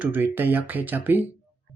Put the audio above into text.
တွေတက်ရောက်ခဲ့ကြပြီး။